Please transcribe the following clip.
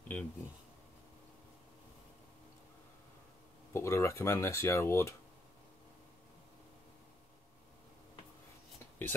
But would I recommend this? Yeah, I would. It's